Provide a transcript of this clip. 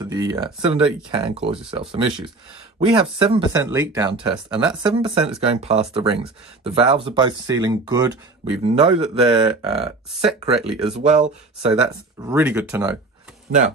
The cylinder, you can cause yourself some issues. We have 7% leakdown test, and that 7% is going past the rings. The valves are both sealing good. We know that they're set correctly as well, so that's really good to know. Now,